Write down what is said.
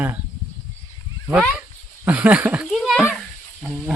Bak. Yine.